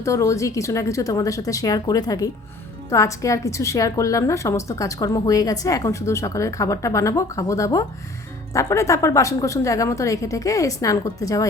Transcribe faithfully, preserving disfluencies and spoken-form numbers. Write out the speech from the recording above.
তো রোজই কিছু না কিছু তোমাদের সাথে শেয়ার করে থাকি, তো আজকে আর কিছু শেয়ার করলাম না। সমস্ত কাজকর্ম হয়ে গেছে, এখন শুধু সকালের খাবারটা বানাবো, খাবো দাবো, তারপরে তারপর বাসন কোসন জায়গা মতো রেখে টেখে স্নান করতে যাওয়া।